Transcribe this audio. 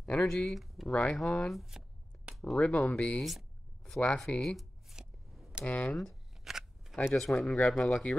Energy, Raihan, Ribombee, Flaaffy, and I just went and grabbed my lucky